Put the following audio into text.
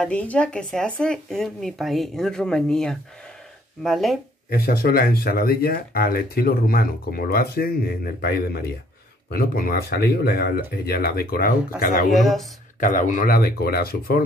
Ensaladilla que se hace en mi país, en Rumanía, ¿vale? Esas son las ensaladillas al estilo rumano, como lo hacen en el país de María. Bueno, pues no ha salido, ella la ha decorado, cada uno la decora a su forma.